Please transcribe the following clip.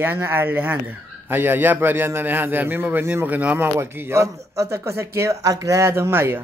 Ariana Alejandra. Ay, ay, ay, pues Ariana Alejandra, ya mismo venimos que nos vamos a Huaquilla. Otra cosa quiero aclarar, don Mario.